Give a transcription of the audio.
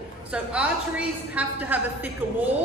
So arteries have to have a thicker wall.